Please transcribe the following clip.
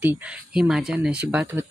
हे माझ्या नशिबात होतं.